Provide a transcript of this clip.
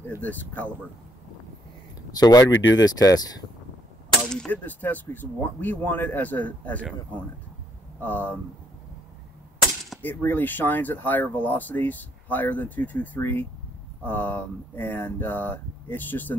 This caliber. So why did we do this test? We did this test because we want it as a component. It really shines at higher velocities, higher than 223, and it's just a